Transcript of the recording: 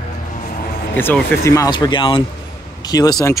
Gets over 50 miles per gallon. Keyless entry.